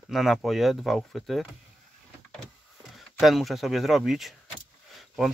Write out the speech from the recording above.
Na napoje, dwa uchwyty. Ten muszę sobie zrobić, bo on